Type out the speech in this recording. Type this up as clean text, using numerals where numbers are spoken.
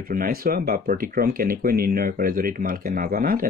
নাই চোৱা বা প্ৰতিক্ৰম কেনেকৈ নিৰ্ণয় কৰে যদি তোমালোকে নাজানা।